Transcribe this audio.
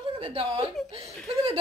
Look at the dog. Look at the